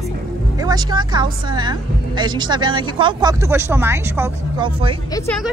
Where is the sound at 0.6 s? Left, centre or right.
Centre.